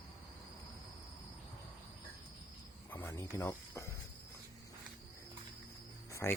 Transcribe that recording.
ประมาณนี้พี่น้อง ไฟ